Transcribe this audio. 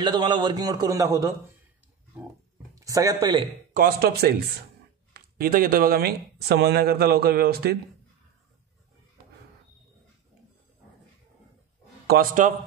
तुम्हाला working out करून दाखवतो. सगळ्यात पहिले cost of cells इथं घेतोय बघा मी, समजण्याकरता लवकर व्यवस्थित. Cost of